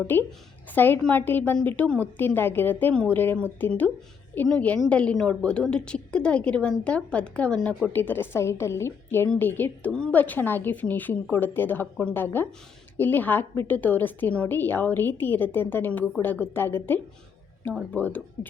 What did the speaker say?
ನೋಡಿ, ಸೈಡ್ ಮಾಟಿಲ್ ಬಂದುಬಿಟ್ಟು ಮುತ್ತಿಂದಾಗಿರುತ್ತೆ, ಮೂರೆಳೆ ಮುತ್ತಿಂದು. ಇನ್ನು ಎಂಡಲ್ಲಿ ನೋಡ್ಬೋದು, ಒಂದು ಚಿಕ್ಕದಾಗಿರುವಂಥ ಪದಕವನ್ನು ಕೊಟ್ಟಿದ್ದಾರೆ ಸೈಡಲ್ಲಿ ಎಂಡಿಗೆ. ತುಂಬ ಚೆನ್ನಾಗಿ ಫಿನಿಶಿಂಗ್ ಕೊಡುತ್ತೆ ಅದು ಹಾಕ್ಕೊಂಡಾಗ. ಇಲ್ಲಿ ಹಾಕಿಬಿಟ್ಟು ತೋರಿಸ್ತೀವಿ ನೋಡಿ, ಯಾವ ರೀತಿ ಇರುತ್ತೆ ಅಂತ ನಿಮಗೂ ಕೂಡ ಗೊತ್ತಾಗುತ್ತೆ. ನೋಡ್ಬೋದು.